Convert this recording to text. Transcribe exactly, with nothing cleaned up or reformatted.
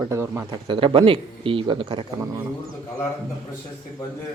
ಪಟ್ಟದವ್ರು ಮಾತಾಡ್ತಾ ಇದ್ದಾರೆ. ಬನ್ನಿ, ಈ ಒಂದು ಕಾರ್ಯಕ್ರಮ ನೋಡೋಣ. ಇವ್ರದ್ದು ಕಲಾರತ್ನ ಪ್ರಶಸ್ತಿ ಬಂದು.